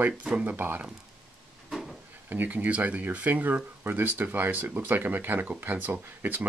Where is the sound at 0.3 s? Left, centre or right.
Right.